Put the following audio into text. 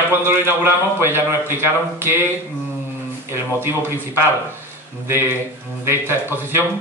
Cuando lo inauguramos, pues ya nos explicaron que el motivo principal de esta exposición.